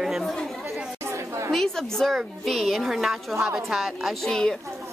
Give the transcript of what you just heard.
Him. Please observe V in her natural habitat as she